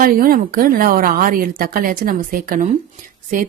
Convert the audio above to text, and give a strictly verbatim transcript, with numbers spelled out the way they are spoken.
தக்காளியும் நமக்கு நல்லா ஒரு ஆறு ஏழு தக்காளியாச்சும் நம்ம சேர்க்கணும். சேர்த்து.